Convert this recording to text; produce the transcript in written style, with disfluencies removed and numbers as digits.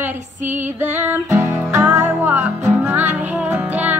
See them. I walk with my head down.